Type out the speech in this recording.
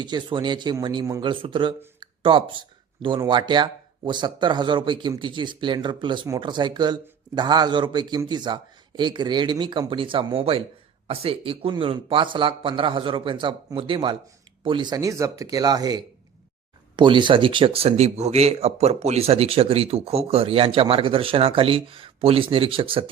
सोन्याचे मणी मंगळसूत्र, टॉप्स, दोन वाट्या व 70,000 रुपये किमतीची Splendor plus motorcycle, 10,000 रुपये किमतीचा एक रेडमी कंपनीचा मोबाईल असे एकूण मिळून 5,15,000 रुपयांचा मुद्देमाल पोलिसांनी जप्त केला आहे. पोलीस अधीक्षक संदीप घुगे, अप्पर पोलीस अधीक्षक रितू खोकर यांच्या मार्गदर्शनाखाली पोलीस निरीक्षक सतीश.